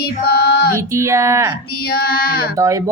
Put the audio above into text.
Ditiya. Ditiya. Doi.